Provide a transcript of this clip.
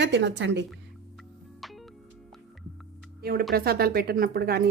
తినొచ్చండి. దేవుడి ప్రసాదాలు పెట్టినప్పుడు కానీ.